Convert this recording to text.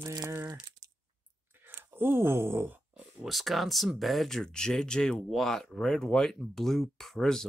There. Ooh, Wisconsin Badger, J.J. Watt, red, white, and blue prism.